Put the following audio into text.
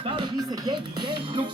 Battle be say yeah.